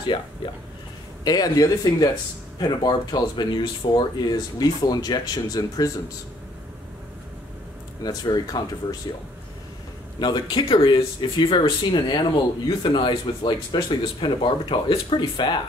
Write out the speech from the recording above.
Yeah. And the other thing that's pentobarbital has been used for is lethal injections in prisons. And that's very controversial. Now the kicker is, if you've ever seen an animal euthanized with, like, especially this pentobarbital, it's pretty fast.